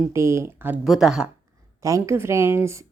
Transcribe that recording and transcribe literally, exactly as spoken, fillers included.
తింటే అద్భుత. Thank you friends.